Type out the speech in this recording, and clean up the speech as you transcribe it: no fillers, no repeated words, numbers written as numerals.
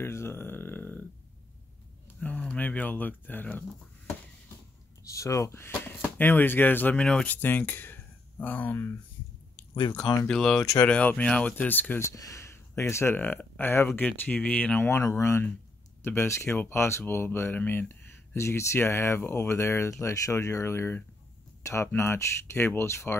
There's a, oh, maybe I'll look that up. So anyways, guys, let me know what you think. Leave a comment below. Try to help me out with this, because like I said, I have a good TV and I want to run the best cable possible. But I mean, as you can see, I have over there, like I showed you earlier, top-notch cable as far